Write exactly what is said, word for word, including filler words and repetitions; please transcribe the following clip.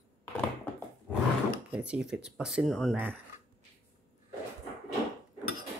Let's see if it's busting or not.